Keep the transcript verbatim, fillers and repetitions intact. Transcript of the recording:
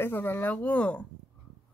뺏어달라고?